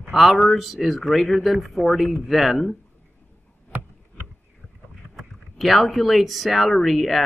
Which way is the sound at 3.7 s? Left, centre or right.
Right.